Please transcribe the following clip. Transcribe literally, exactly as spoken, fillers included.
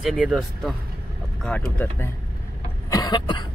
चलिए दोस्तों अब घाट उतरते हैं।